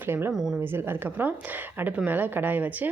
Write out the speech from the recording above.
ஃப்ளேமில் 3 விசில். அதுக்கப்புறம் அடுப்பு மேலே கடாயை வச்சு.